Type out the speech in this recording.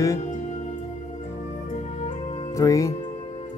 3.